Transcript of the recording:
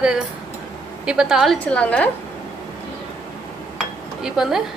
இப்போ தாளிச்சிடலாங்க. இப்போ வந்து